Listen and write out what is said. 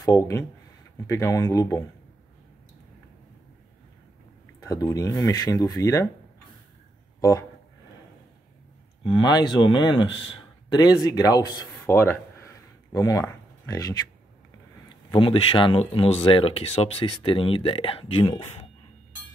Folga, hein? Vamos pegar um ângulo bom. Tá durinho, mexendo vira. Ó. Mais ou menos 13 graus fora. Vamos lá. Vamos deixar no zero aqui, só pra vocês terem ideia. De novo.